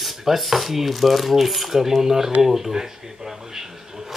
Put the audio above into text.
Спасибо русскому народу.